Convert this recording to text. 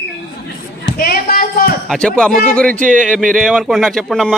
చెప్పు, ఆ ముగ్గు గురించి మీరు ఏమనుకుంటున్నారు చెప్పండి అమ్మా.